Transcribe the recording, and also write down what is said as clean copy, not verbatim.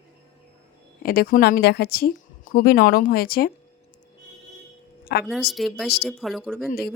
এ দেখুন আমি দেখাচ্ছি, খুবই নরম হয়েছে। আপনারা step by step follow করবেন, দেখবেন।